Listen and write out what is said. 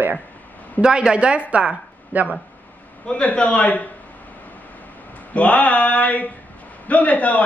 Dwight, Dwight, ¿dónde está? Llama. ¿Dónde está Dwight? Dwight. ¿Dónde está Dwight?